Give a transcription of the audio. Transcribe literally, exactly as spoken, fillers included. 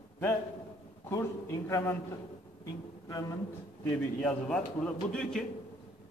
Ve cursor increment increment diye bir yazı var. Burada bu diyor ki.